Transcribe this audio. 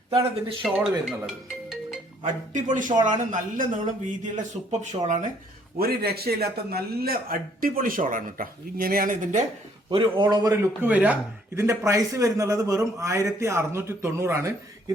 ഇതാണ് ഇതിന്റെ ഷോൾ വരുന്നുള്ളത്. അടിപൊളി ഷോളാണ്. നല്ല നീളം വീതിയുള്ള സൂപ്പർ ഷോളാണ്. ഒരു രക്ഷയില്ലാത്ത നല്ല അടിപൊളി ഷോളാണ് കേട്ടോ. ഇങ്ങനെയാണ് ഇതിന്റെ ഒരു all over look വരിക. ഇതിന്റെ പ്രൈസ് വരുന്നുള്ളത് വെറും 1690 ആണ്.